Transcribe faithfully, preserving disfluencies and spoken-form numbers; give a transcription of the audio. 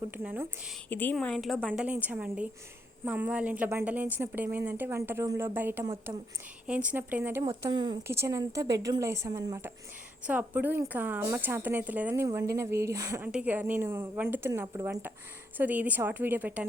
అనుకుంటున్నాను. ఇది మా ఇంట్లో బండలు వేయించామండి. మా అమ్మ వాళ్ళ ఇంట్లో బండలు వేయించినప్పుడు ఏమైందంటే వంట రూమ్లో బయట మొత్తం వేయించినప్పుడు ఏంటంటే మొత్తం కిచెన్ అంతా బెడ్రూమ్లో వేసామన్నమాట. సో అప్పుడు ఇంకా అమ్మ చేతనైతలేదని నేను వండిన వీడియో, అంటే ఇక నేను వండుతున్నప్పుడు వంట. సో ఇది షార్ట్ వీడియో పెట్టాను.